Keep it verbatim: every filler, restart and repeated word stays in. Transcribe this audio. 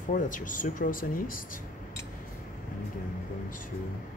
Four, that's your sucrose and yeast. And again, I'm going to